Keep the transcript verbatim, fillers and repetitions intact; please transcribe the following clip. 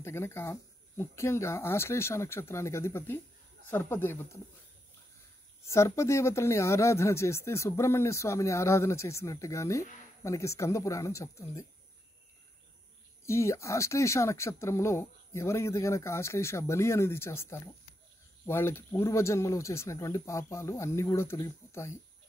అంటే గనక ముఖ్యంగా ఆశ్లేష నక్షత్రానికి అధిపతి సర్పదేవతలు. సర్పదేవతల్ని ఆరాధన చేస్తే సుబ్రహ్మణ్య స్వామిని ఆరాధన చేసినట్టుగానే మనకి స్కంద పురాణం చెప్తుంది. ఈ ఆశ్లేష నక్షత్రంలో ఎవరైతే గనక ఆశ్లేష బలి అనేది చేస్తారో వాళ్ళకి పూర్వజన్మలో చేసినటువంటి పాపాలు అన్నీ కూడా తొలగిపోతాయి.